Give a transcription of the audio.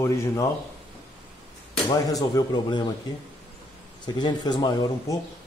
Original. Vai resolver o problema aqui. Isso aqui a gente fez maior um pouco.